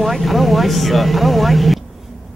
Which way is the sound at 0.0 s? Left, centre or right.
Centre.